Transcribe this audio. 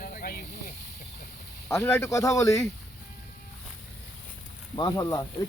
আসলে একটু কথা বলি। মাশাল্লাহ। এটা।